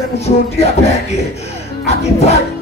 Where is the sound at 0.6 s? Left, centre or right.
Left.